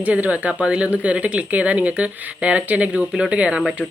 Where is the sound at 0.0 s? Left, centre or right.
Right.